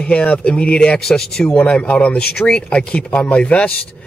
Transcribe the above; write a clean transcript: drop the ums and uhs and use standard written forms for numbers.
Have immediate access to when I'm out on the street. I keep on my vest.